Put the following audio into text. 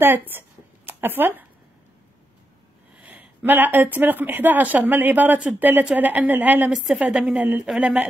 عفوا، التمرين رقم 11، ما العبارة الدالة على أن العالم استفاد من العلماء؟